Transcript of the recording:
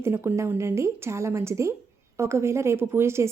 తినకుండా ఉండండి, చాలా మంచిది. ఒకవేళ రేపు పూజ